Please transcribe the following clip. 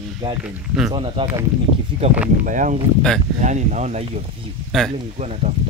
Garden. So nataka nikifika kwa nyumba yangu, yani naona hiyo view. Ile nilikuwa natafuta.